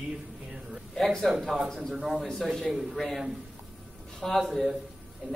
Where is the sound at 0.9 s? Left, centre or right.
Centre.